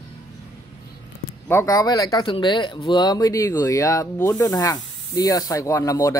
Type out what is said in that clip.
Báo cáo với lại các thượng đế, vừa mới đi gửi 4 đơn hàng đi Sài Gòn là một.